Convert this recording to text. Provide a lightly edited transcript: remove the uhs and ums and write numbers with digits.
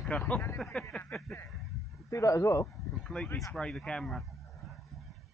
Do that as well. Completely spray the camera.